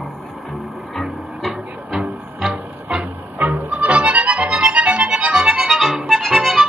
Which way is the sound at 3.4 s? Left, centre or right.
Right.